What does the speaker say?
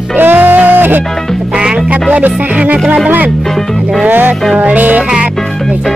Ketangkap dia di sana teman-teman. Aduh, tuh lihat. Lucu.